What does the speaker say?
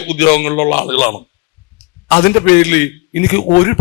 ഉദ്യോഗങ്ങളിലുള്ള ആളുകളാണ്. അതിന്റെ പേരിൽ എനിക്ക് ഒരു